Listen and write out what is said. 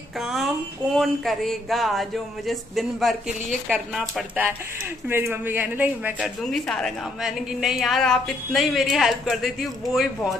काम कौन करेगा जो मुझे दिन भर के लिए करना पड़ता है। मेरी मम्मी कहने लगी मैं कर दूंगी सारा काम। मैंने कि नहीं यार, आप इतना ही मेरी हेल्प कर देती हो वो ही बहुत।